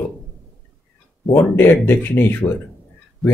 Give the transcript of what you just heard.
One day at Dakshineshwar, we